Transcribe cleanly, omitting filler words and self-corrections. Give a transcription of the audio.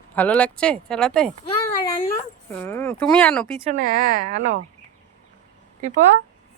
ভালো লাগছে চালাতে? তুমি আনো পিছনে, হ্যাঁ আনো। টিপো।